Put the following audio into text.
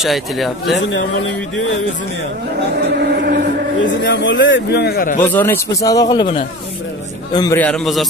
Aytilyapti. O'zini ham oling videoga, o'zini ham. O'zini ham oling, bu yoqqa qara. Bozor nechi pul savdo qildi buni? 11,5 bozor.